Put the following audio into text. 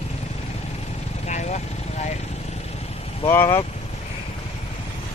ไกลวะไกล บอครับ